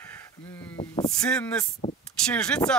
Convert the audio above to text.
Syn Księżyca.